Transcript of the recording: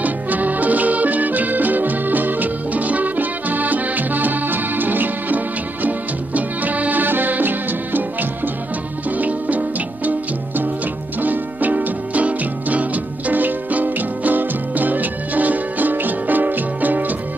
(no speech)